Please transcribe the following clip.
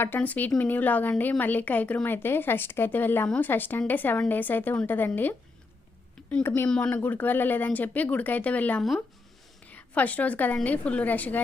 Short and sweet mini vlog అండి. మళ్ళీ కైకరూమ్ అయితే షష్ఠికి అయితే వెళ్ళాము. షష్ఠి అంటే 7 డేస్ అయితే ఉంటుందండి. ఇంకా మేము మొన్న గుడికి వెళ్ళలేదని చెప్పి గుడికి అయితే వెళ్ళాము. ఫస్ట్ రోజు కదండి, ఫుల్ రష్గా.